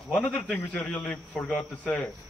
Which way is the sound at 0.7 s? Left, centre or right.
Centre.